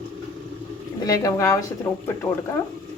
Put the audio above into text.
ഇതിലേക്ക് നമുക്ക് ആവശ്യത്തിന് ഉപ്പിട്ട് കൊടുക്കാം.